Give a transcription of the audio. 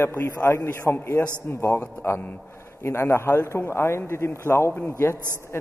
Brief eigentlich vom ersten Wort an in einer Haltung ein, die dem Glauben jetzt